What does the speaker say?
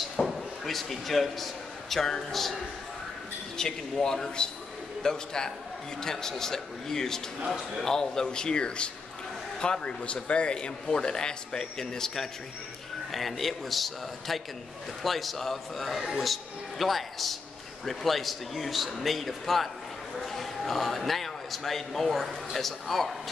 Whiskey jugs, churns, the chicken waters, those type utensils that were used all those years. Pottery was a very important aspect in this country, and it was taken the place of was glass, replaced the use and need of pottery. Now it's made more as an art.